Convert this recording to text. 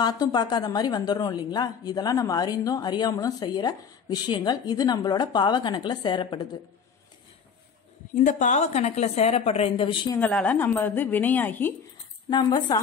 பார்த்தும் பார்க்காத மாதிரி வந்துடுறோம் இல்லைங்களா? இதெல்லாம் நம்ம அறிந்தும் அறியாமலும் செய்யற விஷயங்கள். இது நம்மளோட பாவ கணக்குல சேரப்படுது. இந்த பாவ கணக்குல சேரப்படுற இந்த விஷயங்களால நம்ம வந்து வினையாகி நம்ம.